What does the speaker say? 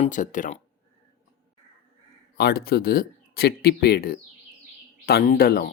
சத்திரம். அடுத்தது செட்டிப்பேடு, தண்டலம்.